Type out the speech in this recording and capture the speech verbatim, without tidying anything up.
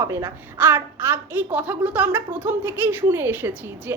হবে না। আর এই কথাগুলো তো আমরা প্রথম থেকেই শুনে এসেছি যে।